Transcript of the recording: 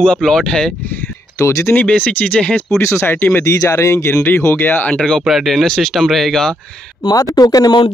हुआ प्लॉट है। तो जितनी बेसिक चीज़ें हैं पूरी सोसाइटी में दी जा रही हैं। ग्रीनरी हो गया, अंडरग्राउंड पूरा ड्रेनेज सिस्टम रहेगा। मात्र टोकन अमाउंट।